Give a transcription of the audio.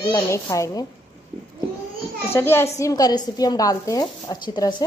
नहीं खाएंगे। तो चलिए आज सीम का रेसिपी हम डालते हैं अच्छी तरह से।